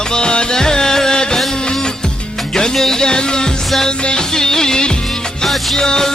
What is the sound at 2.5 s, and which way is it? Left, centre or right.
Music, centre.